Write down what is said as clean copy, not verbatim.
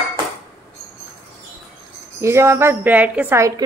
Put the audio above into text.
ये जो हमारे पास ब्रेड के साइड के।